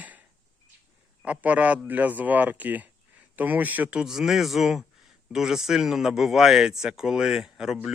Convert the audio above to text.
Апарат для зварки, тому що тут знизу дуже сильно набивається, коли роблю.